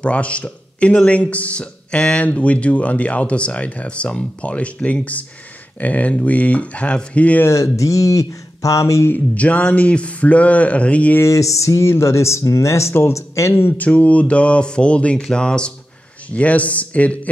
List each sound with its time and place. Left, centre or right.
0.0 s speech: left
7.4 s speech: left
9.1 s speech: left
11.2 s speech: left
13.7 s speech: left
16.3 s speech: left